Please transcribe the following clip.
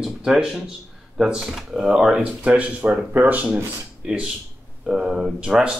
Interpretations. That's are interpretations where the person is dressed.